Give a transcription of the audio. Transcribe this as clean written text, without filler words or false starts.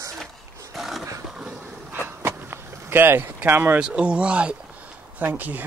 Okay, camera's all right. Thank you.